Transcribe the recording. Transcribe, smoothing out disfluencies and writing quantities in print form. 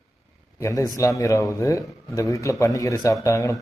எந்த இஸ்லாமியராவது இந்த வீட்டில் பன்னிக்கறி சாப்பிட்டாங்கன்னு.